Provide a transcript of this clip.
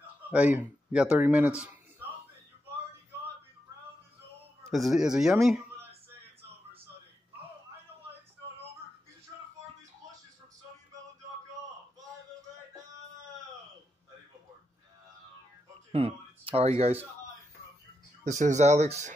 Hey, you got 30 minutes. Is it yummy? All right, you guys. This is Alex.